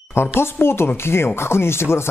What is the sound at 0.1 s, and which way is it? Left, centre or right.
Speech, left.